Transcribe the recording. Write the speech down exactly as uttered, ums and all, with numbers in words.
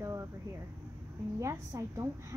Go over here. And yes, I don't have.